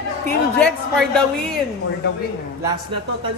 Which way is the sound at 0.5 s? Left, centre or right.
Centre.